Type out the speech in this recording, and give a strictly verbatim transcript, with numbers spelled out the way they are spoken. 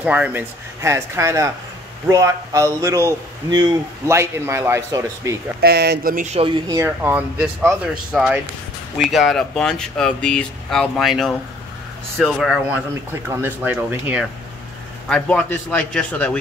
Requirements has kind of brought a little new light in my life, so to speak. And let me show you here on this other side, we got a bunch of these albino silver arowanas. Let me click on this light over here. I bought this light just so that we